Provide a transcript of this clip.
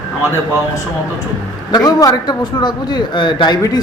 আমাদের পরামর্শ মতো চলুন। ডাক্তারবাবু, আরেকটা প্রশ্ন রাখবো যে ডায়াবেটিস।